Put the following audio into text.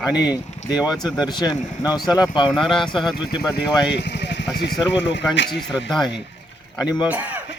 आणि देवाचं दर्शन नवसाला पावणारा असा हा ज्योतिबा देव आहे, अशी सर्व लोकांची श्रद्धा आहे. आणि मग.